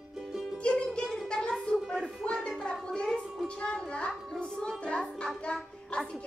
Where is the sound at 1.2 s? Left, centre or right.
Centre.